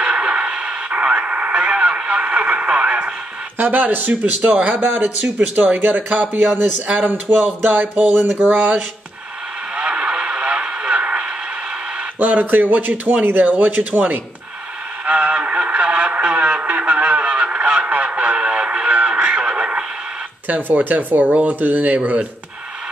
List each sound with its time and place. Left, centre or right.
0.0 s radio: right
3.5 s speech: right
6.0 s speech: right
6.3 s speech: right
9.8 s vehicle: right
12.2 s speech: right
15.0 s radio: right
20.4 s speech: right